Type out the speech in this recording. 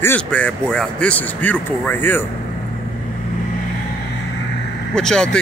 This bad boy out. This is beautiful right here. What y'all think?